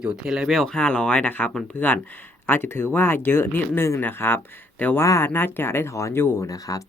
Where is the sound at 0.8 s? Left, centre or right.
Centre.